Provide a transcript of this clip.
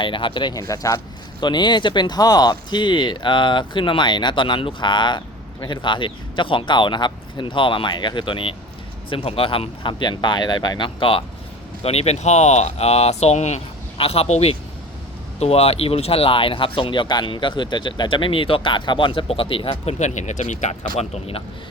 นะครับ จะได้เห็นชัดๆตัวนี้จะเป็นท่อที่ ขึ้นมาใหม่นะ ตอนนั้นลูกค้าไม่ใช่ลูกค้าสิเจ้าของเก่านะครับ ขึ้นท่อมาใหม่ก็คือตัวนี้ ซึ่งผมก็ทำเปลี่ยนปลายอะไรไปเนาะก็ ตัวนี้เป็นท่อทรง Akrapovic ตัว Evolution Line นะครับ ทรงเดียวกันก็คือแต่จะไม่มีตัวกาดคาร์บอนซึ่งปกติถ้าเพื่อนๆเห็นก็จะมีกาดคาร์บอนตรงนี้เนาะ